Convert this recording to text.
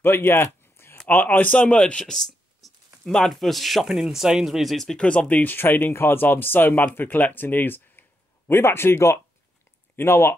But yeah, I so much mad for shopping in Sainsbury's. It's because of these trading cards. I'm so mad for collecting these. We've actually got, you know what?